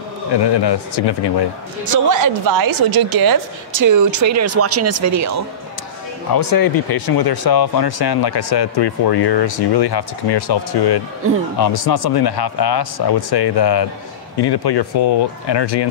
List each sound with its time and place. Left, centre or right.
0.3 s speech: left
1.9 s a woman's voice: right
6.3 s speech: left